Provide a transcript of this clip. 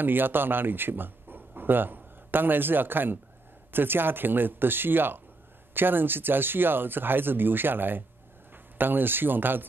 你要到哪里去嘛？是吧？当然是要看这家庭的需要，家庭只要需要这个孩子留下来，当然希望他。